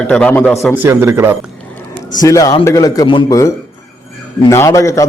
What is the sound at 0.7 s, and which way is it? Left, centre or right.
Speech, centre.